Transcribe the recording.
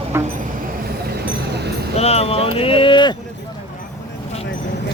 चला माऊली.